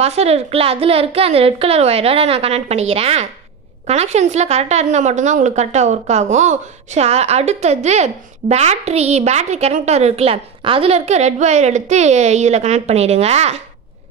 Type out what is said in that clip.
Buzzer இருக்குல்ல, அதில் இருக்க அந்த ரெட் கலர் ஒயரோட நான் கனெக்ட் பண்ணிக்கிறேன். கனெக்ஷன்ஸில் கரெக்டாக இருந்தால் மட்டும்தான் உங்களுக்கு கரெக்டாக ஒர்க் ஆகும். ஸோ அடுத்தது பேட்ரி கனெக்டர் இருக்குல்ல, அதில் இருக்க ரெட் ஒயர் எடுத்து இதில் கனெக்ட் பண்ணிவிடுங்க.